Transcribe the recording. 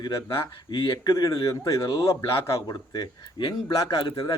ಇರೋದನ್ನ ಈ ಎಕ್ಕದ ಗಿಡದಲ್ಲಿ ಅಂತ ಇದೆಲ್ಲ ಬ್ಲಾಕ್ ಆಗಿಬಿಡುತ್ತೆ. ಹೆಂಗೆ ಬ್ಲಾಕ್ ಆಗುತ್ತೆ ಅಂದರೆ.